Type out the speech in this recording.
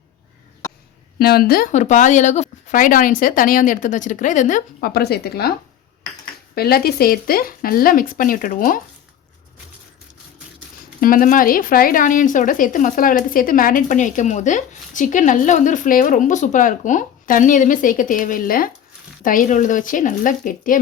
நான் வந்து ஒரு பாதி அளவுக்கு ஃப்ரைட் ஆனியன்ஸை தனியாக வந்து எடுத்து வந்து வச்சுருக்கிறேன். இதை வந்து அப்புறம் சேர்த்துக்கலாம். இப்போ எல்லாத்தையும் சேர்த்து நல்லா மிக்ஸ் பண்ணி விட்டுடுவோம். நம்ம இந்த மாதிரி ஃப்ரைட் ஆனியன்ஸோடு சேர்த்து மசாலா எல்லாத்தையும் சேர்த்து மேரினேட் பண்ணி வைக்கும் போது சிக்கன் நல்லா வந்து ஒரு ஃப்ளேவர் ரொம்ப சூப்பராக இருக்கும். தண்ணி எதுவுமே சேர்க்க தேவையில்லை. தயிர் உள்ளதை வச்சு நல்லா கெட்டியாக.